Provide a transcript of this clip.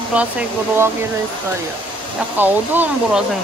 보라색으로 하기로 했어요. 약간 어두운 보라색.